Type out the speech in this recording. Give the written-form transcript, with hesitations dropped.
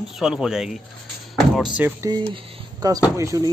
Solve हो जाएगी। और सेफ्टी का इसमें कोई इशू नहीं।